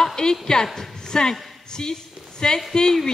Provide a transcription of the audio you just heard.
Et 4, 5, 6, 7 et 8.